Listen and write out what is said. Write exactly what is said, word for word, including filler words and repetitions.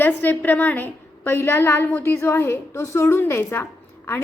त्या स्टेपप्रमाणे पहिला लाल मोती जो आहे तो सोडून द्यायचा. आणि.